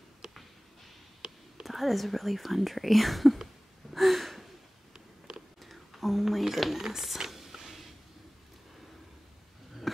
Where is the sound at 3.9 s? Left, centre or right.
Centre.